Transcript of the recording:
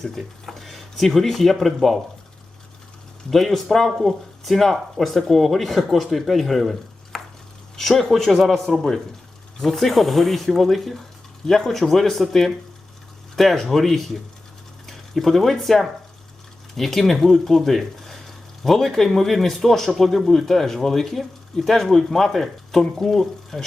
Ці горіхи я придбав. Даю справку, ціна ось такого горіха коштує 5 гривень. Що я хочу зараз робити? З оцих от горіхів великих я хочу виростити теж горіхи. І подивитися, які в них будуть плоди. Велика ймовірність того, що плоди будуть теж великі і теж будуть мати тонку.